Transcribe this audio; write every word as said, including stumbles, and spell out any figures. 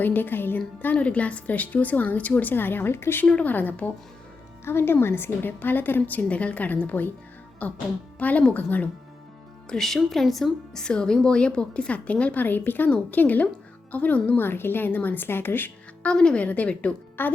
ബോയിന്റെ കയ്യിൽ നിന്ന് താൻ ഒരു glass fresh juice വാങ്ങിച്ചു കുടിച്ച കാര്യം അവൾ കൃഷ്ണനോട് പറഞ്ഞപ്പോൾ അവന്റെ മനസ്സിലൂടെ പലതരം ചിന്തകൾ കടന്നുപോയി. ഒപ്പം പല മുഖങ്ങളും. കൃഷും ഫ്രണ്ട്സും സെർവിങ് ബോയെ പൊക്കി സത്യങ്ങൾ പറയിപ്പിക്കാൻ നോക്കിയെങ്കിലും അവനൊന്നും അറിയില്ല എന്ന് മനസ്സിലായ കൃഷ് അവനെ വെറുതെ വിട്ടു. അത്.